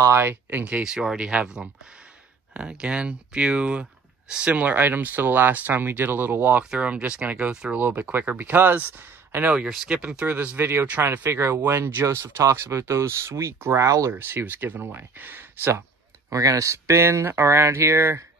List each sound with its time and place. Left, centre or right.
0.1 s speech: right
0.5 s speech: right
0.8 s speech: centre
4.6 s speech: right
6.8 s speech: right
7.7 s speech: right
10.6 s speech: right
14.1 s speech: right
16.3 s speech: right